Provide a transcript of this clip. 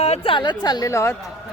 चालत चाललेलो आहोत.